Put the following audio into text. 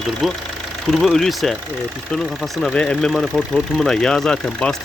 Bu. Turbo ölüyse pistonun kafasına ve emme manifold hortumuna yağ zaten bastı.